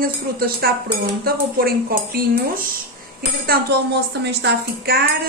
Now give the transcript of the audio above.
De fruta está pronta, vou pôr em copinhos. Entretanto, o almoço também está a ficar.